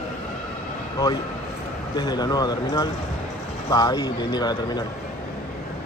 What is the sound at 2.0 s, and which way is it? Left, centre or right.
A man's voice, centre.